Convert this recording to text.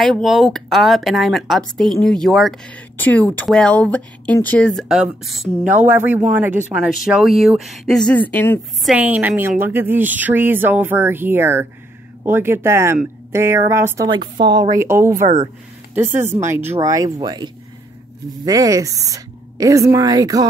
I woke up and I'm in upstate New York to 12 inches of snow, everyone. I just want to show you. This is insane. I mean, look at these trees over here. Look at them. They are about to like fall right over. This is my driveway. This is my car.